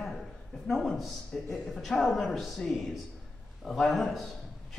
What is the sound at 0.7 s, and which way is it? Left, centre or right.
A man's voice, centre.